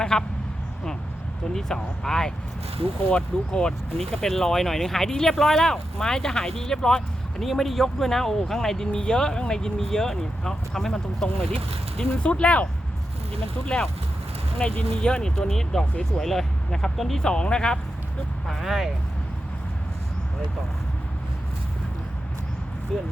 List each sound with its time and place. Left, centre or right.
0.0 s speech: centre
1.5 s speech: centre
7.4 s speech: centre
12.1 s speech: left
13.7 s speech: centre
17.2 s speech: centre
18.4 s speech: centre
22.9 s speech: centre